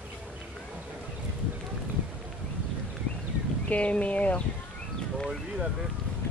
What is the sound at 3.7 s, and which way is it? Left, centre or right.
Speech, left.